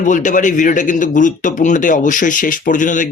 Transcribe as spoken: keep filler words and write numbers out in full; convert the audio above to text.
বলতে পারি ভিডিওটা কিন্তু গুরুত্বপূর্ণ, তাই অবশ্যই শেষ পর্যন্ত।